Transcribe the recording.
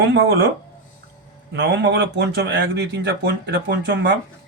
নবম ভাব হলো পঞ্চম, 1 2 3 4, এটা পঞ্চম ভাব।